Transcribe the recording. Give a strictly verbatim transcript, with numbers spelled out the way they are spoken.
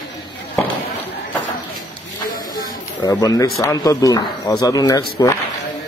We hebben niks aan te doen. Als dat doen niks hoor.